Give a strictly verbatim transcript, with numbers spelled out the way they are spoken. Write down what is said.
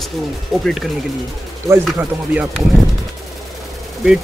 तो ऑपरेट करने के लिए। तो गाइस दिखाता हूँ अभी आपको मैं। वेट।